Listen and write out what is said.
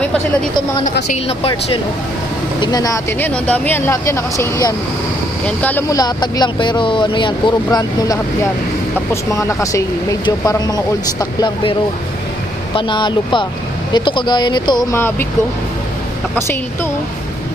May pa sila dito mga naka-sale na parts yun, oh. Tingnan natin yan, oh. Ang dami yan, lahat yan naka-sale yan. Yan, kala mo latag lang pero ano yan, puro brand new lahat yan. Tapos mga naka-sale, medyo parang mga old stock lang pero panalo pa. Ito kagaya nito, oh, Mavic, oh. Naka-sale to, oh.